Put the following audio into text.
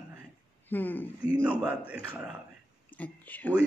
है। तीनों बातें खराब है। अच्छा। कोई।